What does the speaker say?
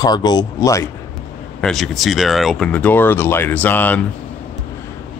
Cargo light. As you can see there, I open the door, the light is on.